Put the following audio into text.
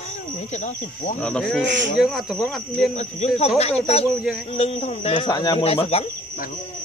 មិនចេះដល់ស្រវឹង ដល់ យើងអត់ស្រវឹងអត់មាន យើងធម្មតា ទៅយើង នឹងធម្មតា មើលសាក់ញ៉ាំមួយមើល បាទ។